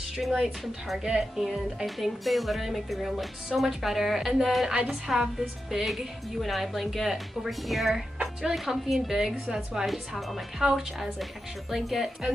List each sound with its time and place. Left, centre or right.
0.2 s a woman's voice: centre
1.0 s a woman's voice: centre
2.0 s a woman's voice: centre
5.9 s a woman's voice: centre
9.1 s a woman's voice: centre
9.8 s a woman's voice: centre
10.6 s a woman's voice: centre